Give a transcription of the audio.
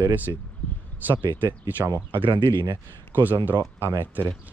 Se sapete, diciamo a grandi linee, cosa andrò a mettere.